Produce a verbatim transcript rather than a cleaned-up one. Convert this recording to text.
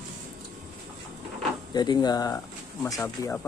Jadi nggak Mas Abdi apa.